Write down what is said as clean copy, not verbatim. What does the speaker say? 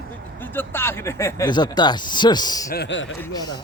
늦었다 그래. 늦었다. 씨. 일로 와라.